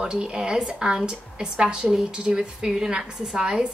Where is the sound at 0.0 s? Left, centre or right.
Centre.